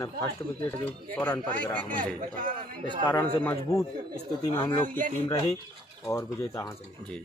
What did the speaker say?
First wicket जो 100 run पर गिरा हमारे, इस कारण से मजबूत स्थिति में हम लोग की टीम रही और विजेता हासिल। जी।